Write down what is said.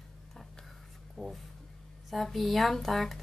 Tak, w zawijam, tak.